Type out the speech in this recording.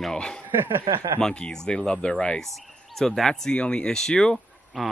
Monkeys, they love their rice. So that's the only issue.